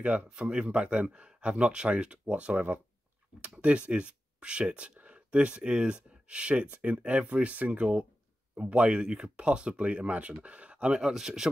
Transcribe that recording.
From even back then have not changed whatsoever. This is shit. This is shit in every single way that you could possibly imagine. I mean, shall